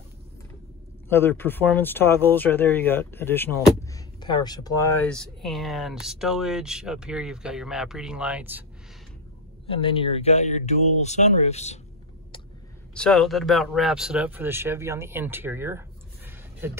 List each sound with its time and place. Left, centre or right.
1.0 s speech: centre
9.7 s speech: centre
12.9 s speech: centre
16.3 s a sound: centre